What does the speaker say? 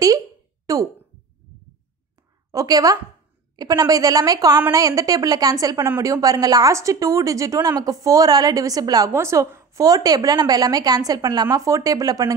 2. ஓகேவா? இப்போ நம்ம இதெல்லாமே காமனாக எந்த டேபிளில் கேன்சல் பண்ண முடியும் பாருங்கள். லாஸ்ட் 2 டிஜிட்டும் நமக்கு 4ஆல் டிவிசிபிள் ஆகும். ஸோ 4 டேபிளை நம்ம எல்லாமே கேன்சல் பண்ணலாமா? 4 டேபிளில் பண்ணுங்க.